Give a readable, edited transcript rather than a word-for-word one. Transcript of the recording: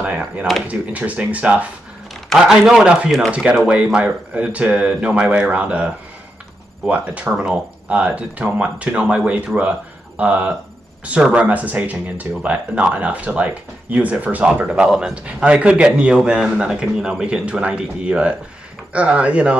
And I, you know, I could do interesting stuff. I know enough, you know, to get away to know my way around a terminal, to know my way through a server I'm SSHing into, but not enough to like use it for software development. And I could get NeoVim, and then I can, you know, make it into an IDE, but you know,